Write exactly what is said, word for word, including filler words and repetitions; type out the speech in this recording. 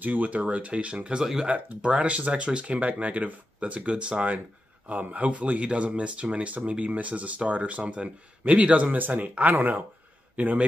Do with their rotation. Because like, Braddish's x-rays came back negative. That's a good sign. Um, hopefully he doesn't miss too many. So maybe he misses a start or something. Maybe he doesn't miss any. I don't know. You know, maybe.